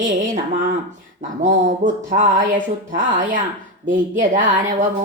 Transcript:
നമ. നമോ ബുദ്ധായ ശുദ്ധായ ദൈത്യദാനവമോ.